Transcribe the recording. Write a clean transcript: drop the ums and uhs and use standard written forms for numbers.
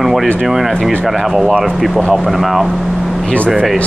What he's doing, I think he's got to have a lot of people helping him out. He's the face.